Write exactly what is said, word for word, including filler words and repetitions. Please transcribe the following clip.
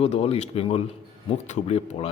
দল ইস্টবেঙ্গল মুখ থুবড়ে পড়া।